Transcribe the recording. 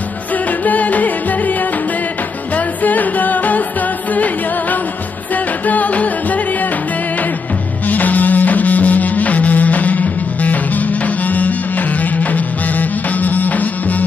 Sürmeli Meryem'mi, ben sevda hastasıyım, sevdalı Meryem'mi.